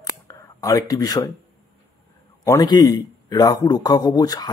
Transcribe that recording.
আরেকটি বিষয়, অনেকেই রাহু রক্ষা কবচ।